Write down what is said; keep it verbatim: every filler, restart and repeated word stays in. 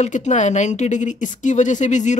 कितना है ninety degree, इसकी वजह से भी जीरो।